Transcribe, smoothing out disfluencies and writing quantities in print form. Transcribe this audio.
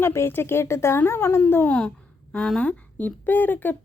பேச்சை கேட்டு தானே வளர்ந்தோம். ஆனால் இப்போ இருக்க.